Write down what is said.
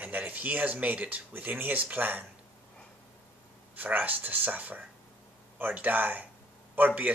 And that if he has made it within his plan for us to suffer, or die, or be